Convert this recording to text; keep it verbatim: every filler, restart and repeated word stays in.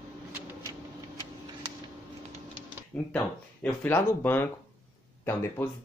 Então, eu fui lá no banco, então depositei.